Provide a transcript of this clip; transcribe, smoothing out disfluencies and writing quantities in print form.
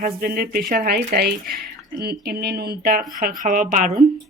হাজব্যান্ডের pressure high, তাই এমনি নুনটা খাওয়া বারণ।